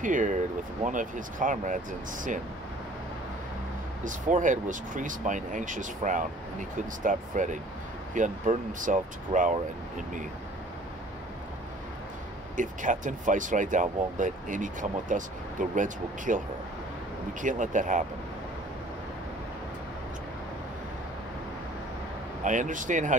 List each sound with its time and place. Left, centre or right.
0.0 s speech: right
4.0 s speech: right
12.5 s speech: right
22.4 s speech: right